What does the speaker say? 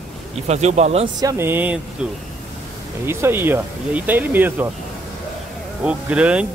E fazer o balanceamento. É isso aí, ó. E aí tá ele mesmo, ó. O grande.